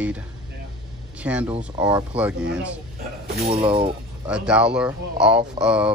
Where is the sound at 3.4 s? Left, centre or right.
Centre.